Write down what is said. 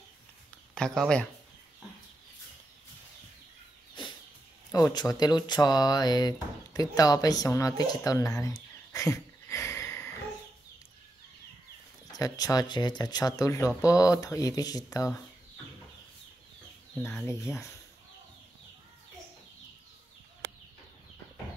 Ta có vậy à? Ô, chỗ tê lúc cho thứ tao bây giờ nó tới chỉ tao nà này. Cho chỉ cho tú lúa bố thôi ý tới chỉ tao nà này.